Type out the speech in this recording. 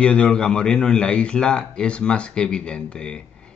De Olga Moreno en la isla es más que evidente.